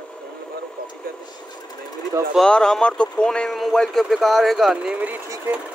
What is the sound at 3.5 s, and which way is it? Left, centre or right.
Speech, centre.